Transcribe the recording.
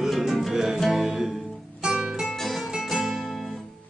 Beni.